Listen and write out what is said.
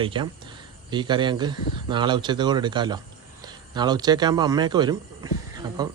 കഴിക്കാം. ഈ കറി ഞങ്ങൾക്ക് നാളെ ഉച്ചത്തെ കൂടെ എടുക്കാമല്ലോ. നാളെ ഉച്ചയൊക്കെ ആകുമ്പോൾ അമ്മയൊക്കെ വരും. അപ്പം.